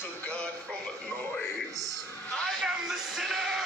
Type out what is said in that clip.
Of God from the noise. I am the sinner!